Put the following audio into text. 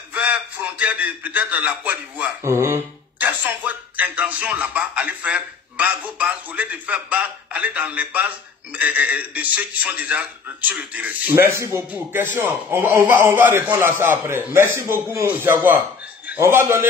Vers frontière de peut-être la Côte d'Ivoire. Quelles sont vos intentions là-bas, aller faire vos bases, au lieu de faire base, aller dans les bases de ceux qui sont déjà sur le terrain? Merci beaucoup. Question, on va répondre à ça après. Merci beaucoup, Jaguar. On va donner